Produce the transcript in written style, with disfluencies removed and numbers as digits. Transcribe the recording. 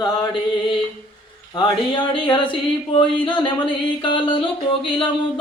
ఆడి ఆడి ఆడి అలసిపోయిన నెమలి కాళ్ళను కోకిల.